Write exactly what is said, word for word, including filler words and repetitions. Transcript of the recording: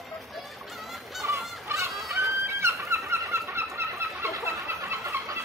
(no speech)